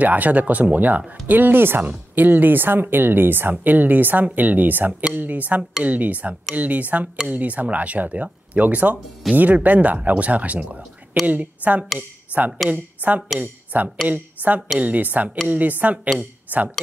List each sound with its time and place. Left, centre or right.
0.0 s speech: right